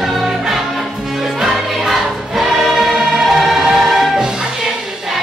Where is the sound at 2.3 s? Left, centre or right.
Centre.